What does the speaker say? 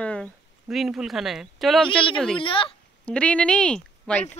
Green फूल खाना है। चलो अब चलो जल्दी। ग्रीन नहीं, व्हाइट।